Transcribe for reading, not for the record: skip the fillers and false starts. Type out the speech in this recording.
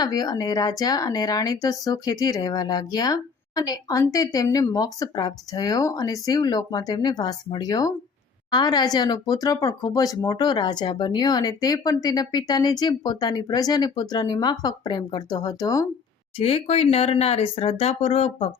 આવ્યો અને રાજા અને રાણી તો સુખેથી રહેવા લાગ્યા અને અંતે તેમને મોક્ષ પ્રાપ્ત થયો અને શિવલોકમાં તેમને વાસ મળ્યો. આ રાજાનો પુત્ર પણ ખૂબ જ મોટો રાજા બન્યો અને તે પણ તેના પિતાની જેમ પોતાની પ્રજાને પુત્રની માફક પ્રેમ કરતો હતો. જે કોઈ નર નારી શ્રદ્ધાપૂર્વક ભક્તિ